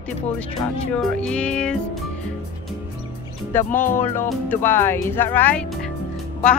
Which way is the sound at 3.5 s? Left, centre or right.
Centre.